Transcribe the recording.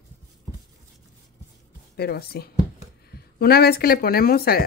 Pero así. Una vez que le ponemos